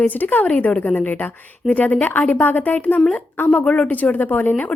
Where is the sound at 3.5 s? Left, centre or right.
Left.